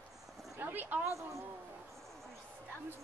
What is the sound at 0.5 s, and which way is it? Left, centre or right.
Speech, right.